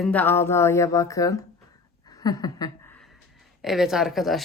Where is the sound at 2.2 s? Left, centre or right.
Centre.